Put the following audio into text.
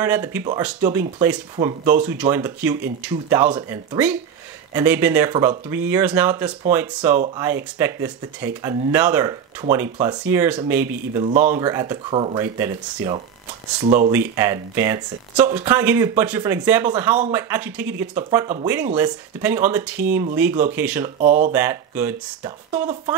That people are still being placed from those who joined the queue in 2003. And they've been there for about 3 years now at this point, so I expect this to take another 20 plus years, maybe even longer at the current rate that it's, you know, slowly advancing. So just kind of give you a bunch of different examples on how long it might actually take you to get to the front of waiting lists, depending on the team, league location, all that good stuff. So the